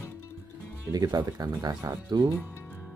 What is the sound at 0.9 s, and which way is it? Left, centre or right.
Speech, right.